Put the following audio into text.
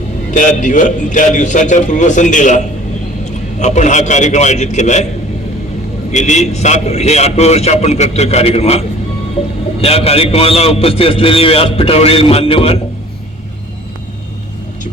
त्या दिवसाच्या पूर्वसंध्येला आपण हा कार्यक्रम आयोजित केला आहे. गेली 7, हे 8वं वर्ष आपण करतोय कार्यक्रम हा. या कार्यक्रमाला उपस्थित असलेले व्यासपीठावरील मान्यवर.